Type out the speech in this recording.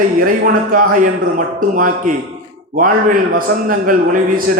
இறைவனுக்காக என்று மட்டுமாக்கி வாழ்வில் வசந்தங்கள் ஒளி வீசிட.